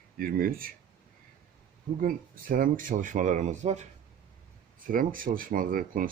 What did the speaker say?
23. Bugün seramik çalışmalarımız var. Seramik çalışmaları konusu.